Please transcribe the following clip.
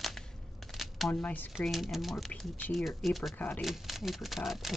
on my screen and more peachy or apricot-y. Apricot.